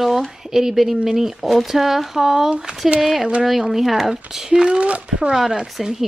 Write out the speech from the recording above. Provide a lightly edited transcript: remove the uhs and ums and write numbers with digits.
Little itty bitty mini Ulta haul today. I literally only have 2 products in here.